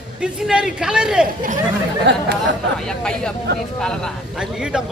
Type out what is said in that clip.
Dictionary colour. ஐயா, கை அப்படி கலரா. அது ஈட்டம்.